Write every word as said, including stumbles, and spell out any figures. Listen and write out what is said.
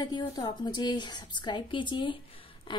हो तो आप मुझे सब्सक्राइब कीजिए।